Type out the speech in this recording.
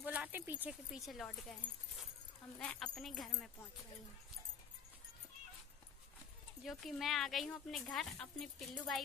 बुलाते पीछे के पीछे लौट गए हैं। अब मैं अपने घर में पहुंच रही हूँ, जो कि मैं आ गई हूँ अपने घर, अपने पिल्लू भाई।